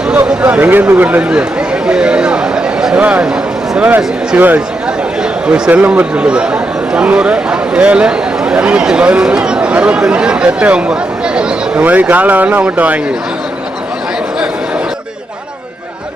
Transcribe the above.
எங்கேருந்து கொண்டு வந்து? சிவகாசி. சிவாஜி. உங்கள் செல் நம்பர் சொல்லுங்க. 90 7 211 65 89. இந்த மாதிரி காலை வேணா அவங்ககிட்ட வாங்கி.